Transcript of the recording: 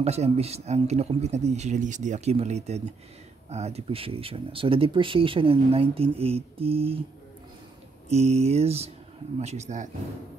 Kasi ang kinocompute natin usually is the accumulated depreciation. So the depreciation in 1980 is, how much is that?